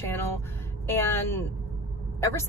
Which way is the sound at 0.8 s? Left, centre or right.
Centre.